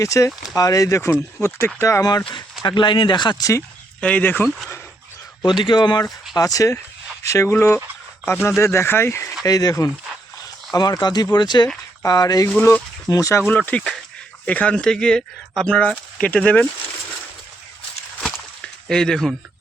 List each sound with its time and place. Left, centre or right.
0.0 s speech: left
2.0 s speech: left
2.6 s speech: left
4.0 s speech: left
5.5 s speech: left
6.3 s speech: left
9.4 s speech: left
12.0 s speech: left
13.5 s speech: centre
18.9 s speech: centre